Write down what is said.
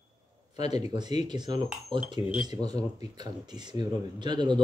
Fateli così che sono ottimi, questi poi sono piccantissimi proprio, già te lo do.